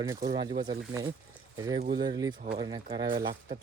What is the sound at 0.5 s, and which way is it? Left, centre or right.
Speech, right.